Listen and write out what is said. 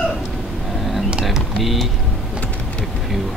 And tap D if you.